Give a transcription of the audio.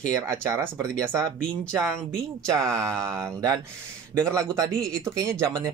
Acara seperti biasa bincang-bincang. Dan denger lagu tadi itu kayaknya zamannya.